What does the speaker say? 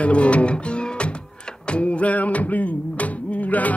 Animal. Old rambling blues.